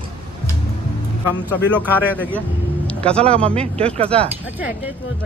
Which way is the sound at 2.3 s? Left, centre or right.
Centre.